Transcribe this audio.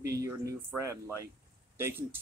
Be your new friend. Like, they can